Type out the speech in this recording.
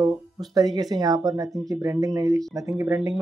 तो उस तरीके से यहाँ पर नथिंग की ब्रांडिंग नहीं लिखी। नथिंग की ब्रांडिंग।